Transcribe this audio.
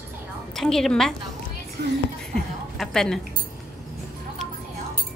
참기름 맛? 아빠는?